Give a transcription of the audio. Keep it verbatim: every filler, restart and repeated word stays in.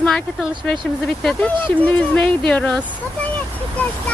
Market alışverişimizi bitirdik. Şimdi yüzmeye gidiyoruz.